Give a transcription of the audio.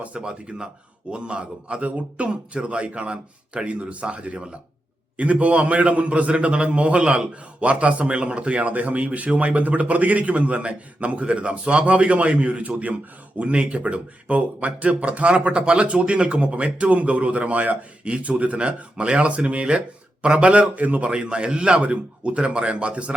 ബാധിക്കുന്ന ഒന്നാകും. അത് ഒട്ടും ചെറുതായി കാണാൻ കഴിയുന്ന ഒരു സാഹചര്യമല്ല. ഇന്നിപ്പോ അമ്മയുടെ മുൻ പ്രസിഡന്റ് നടൻ മോഹൻലാൽ വാർത്താ സമ്മേളനം നടത്തുകയാണ്. അദ്ദേഹം ഈ വിഷയവുമായി ബന്ധപ്പെട്ട് പ്രതികരിക്കുമെന്ന് തന്നെ നമുക്ക് കരുതാം. സ്വാഭാവികമായും ഈ ഒരു ചോദ്യം ഉന്നയിക്കപ്പെടും. ഇപ്പോൾ മറ്റ് പ്രധാനപ്പെട്ട പല ചോദ്യങ്ങൾക്കുമൊപ്പം ഏറ്റവും ഗൗരവതരമായ ഈ ചോദ്യത്തിന് മലയാള സിനിമയിലെ പ്രബലർ എന്ന് പറയുന്ന എല്ലാവരും ഉത്തരം പറയാൻ ബാധ്യസ്ഥരാണ്.